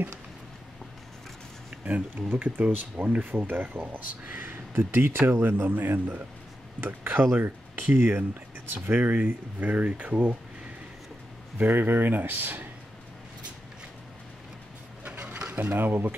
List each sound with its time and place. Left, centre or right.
1.9 s speech: right
2.2 s speech: right
2.6 s speech: right
11.5 s speech: right
15.0 s a sound: right
15.7 s speech: right